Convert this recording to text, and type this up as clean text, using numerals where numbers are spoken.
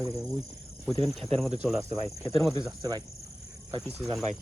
ওই দেখেন ক্ষেতের মধ্যে চলে আসছে ভাই, ক্ষেতের মধ্যে যাচ্ছে ভাই। ভাই পিছিয়ে যান ভাই।